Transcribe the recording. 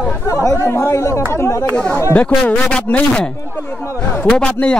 भाई तुम्हारा इलाका तो तुम दादागिरी। देखो वो बात नहीं है, वो बात नहीं है।